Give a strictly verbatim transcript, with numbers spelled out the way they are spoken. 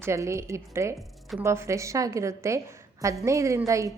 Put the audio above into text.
ಫ್ರಿಜ್ಜಲ್ಲಿ ಇಟ್ಟರೆ ತುಂಬ ಫ್ರೆಶ್ ಆಗಿರುತ್ತೆ. ಹದಿನೈದರಿಂದ.